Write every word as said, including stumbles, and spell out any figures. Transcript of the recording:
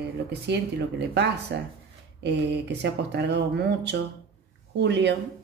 Lo que siente y lo que le pasa, eh, que se ha postergado mucho. Julio.